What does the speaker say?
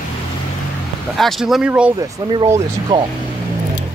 Actually, let me roll this. Let me roll this. You call.